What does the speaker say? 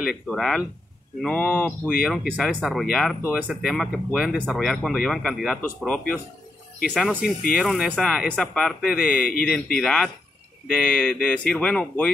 Electoral, no pudieron quizá desarrollar todo ese tema que pueden desarrollar cuando llevan candidatos propios. Quizá no sintieron esa parte de identidad, de decir, bueno, voy.